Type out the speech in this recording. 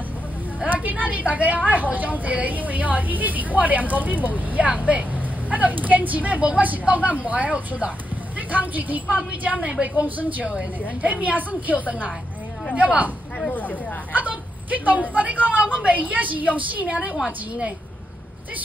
啊，今仔日大家爱互相一个，因为吼，伊一直挂念讲你无鱼仔买，啊，就伊坚持买，无我是挡甲毋爱晓出来。你空喙提百几只呢，袂讲耍笑的呢，彼命算捡转来，对无？啊，都去动，我跟你讲啊，阮卖鱼仔是用性命咧换钱呢。这。